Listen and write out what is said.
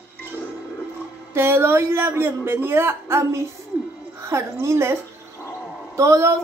Te doy la bienvenida a mis jardines. Todos.